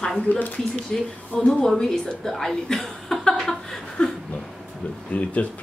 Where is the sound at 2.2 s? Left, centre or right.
Centre.